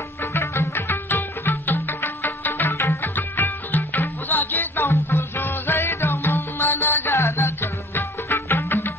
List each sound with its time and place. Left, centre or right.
0.2 s music: left
2.7 s music: left
3.0 s music: left
4.8 s music: left
6.6 s music: left
7.1 s music: left